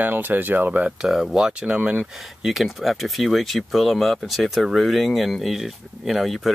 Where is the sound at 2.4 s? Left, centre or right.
Centre.